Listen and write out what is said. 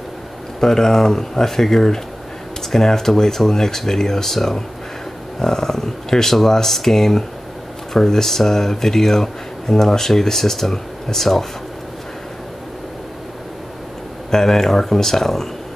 But I figured it's gonna have to wait till the next video, so here's the last game for this video, and then I'll show you the system itself. Batman Arkham Asylum.